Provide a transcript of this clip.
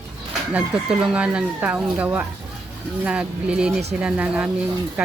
Nagtutulungan ng taong gawa. Naglilinis sila ng aming.